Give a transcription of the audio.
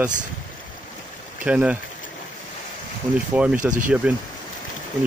Das kenne. Und ich freue mich, dass ich hier bin. Und